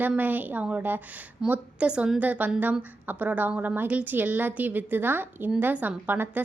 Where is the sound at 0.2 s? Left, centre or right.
Right.